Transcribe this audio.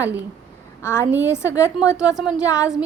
आली. आणि सगळ्यात महत्त्वाचं म्हणजे आज मी.